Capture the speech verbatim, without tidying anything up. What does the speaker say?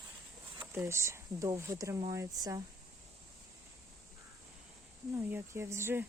Теж довго тримається. Ну, як я вже.